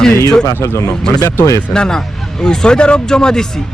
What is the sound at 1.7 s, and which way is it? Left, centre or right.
A man's voice, centre.